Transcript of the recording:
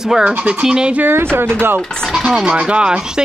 Worse, the teenagers or the goats? Oh my gosh.